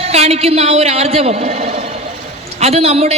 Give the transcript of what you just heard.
കാണിക്കുന്ന ആ ഒരു ആർജവം, അത് നമ്മുടെ